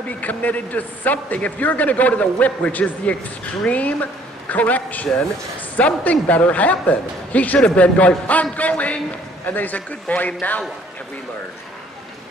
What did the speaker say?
Be committed to something. If you're going to go to the whip, which is the extreme correction, something better happen. He should have been going, I'm going. And then he said, good boy, now what have we learned?